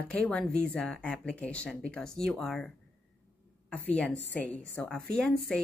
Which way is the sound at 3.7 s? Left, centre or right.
Centre.